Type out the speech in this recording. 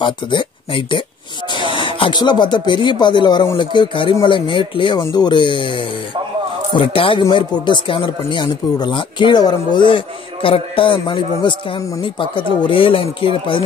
பார்த்தது நைட்டு. ஆக்சுவலாக பார்த்தா பெரிய பாதையில் வரவங்களுக்கு கரிமலை மேட்லேயே வந்து ஒரு டேக் மாதிரி போட்டு ஸ்கேனர் பண்ணி அனுப்பி விடலாம். கீழே வரும்போது கரெக்டாக மணி போகும்போது ஸ்கேன் பண்ணி பக்கத்தில் ஒரே லைன் கீழே 18.